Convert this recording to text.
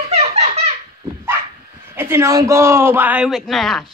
It's an own goal by Rick Nash.